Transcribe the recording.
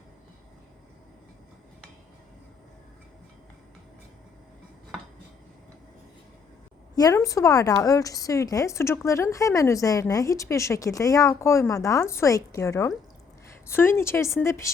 Yarım su bardağı ölçüsüyle sucukların hemen üzerine hiçbir şekilde yağ koymadan su ekliyorum. Suyun içerisinde